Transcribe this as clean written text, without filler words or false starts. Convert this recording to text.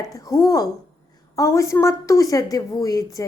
Гол. А ось матуся дивується.